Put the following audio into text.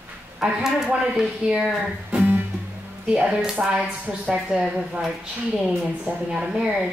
I kind of wanted to hear the other side's perspective of like cheating and stepping out of marriage.